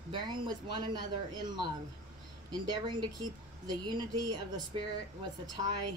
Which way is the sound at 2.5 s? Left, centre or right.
Centre.